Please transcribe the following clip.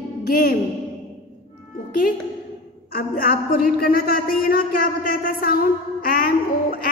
Game. Okay, अब आपको read करना तो आता ही है ना, क्या बताया था साउंड?